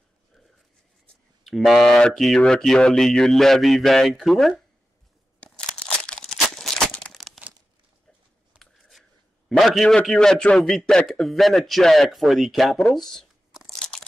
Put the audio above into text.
Marquee rookie Olli Juolevi, Vancouver. Marquee rookie retro Vitek Vanecek for the Capitals.